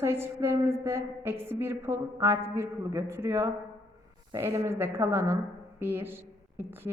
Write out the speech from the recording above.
Sayı çiftlerimizde eksi 1 pul artı 1 pulu götürüyor. Ve elimizde kalanın 1, 2,